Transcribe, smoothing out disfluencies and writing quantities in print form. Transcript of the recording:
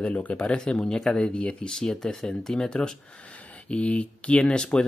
De lo que parece, muñeca de 17 centímetros. ¿Y quiénes pueden